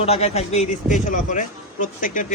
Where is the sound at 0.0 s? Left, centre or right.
Centre.